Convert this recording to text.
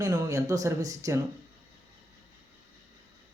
నేను ఎంతో సర్వీస్ ఇచ్చాను.